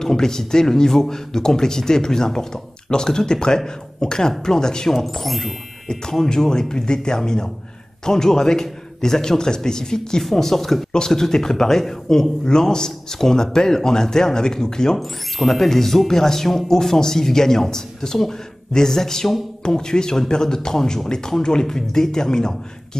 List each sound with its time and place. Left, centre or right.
0.0 s speech: centre
5.2 s speech: centre
6.2 s speech: centre
10.9 s speech: centre
15.0 s speech: centre